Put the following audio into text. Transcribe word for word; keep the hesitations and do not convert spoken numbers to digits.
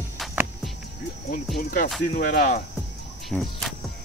Quando, quando o cassino era... Hum.